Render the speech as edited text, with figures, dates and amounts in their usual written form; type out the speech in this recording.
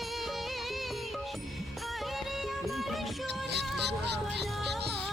হায় রে আমার সোনা।